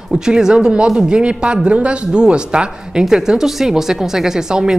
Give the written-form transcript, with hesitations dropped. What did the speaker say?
Utilizando o modo game padrão das duas, tá? Entretanto, sim, você consegue acessar o menu.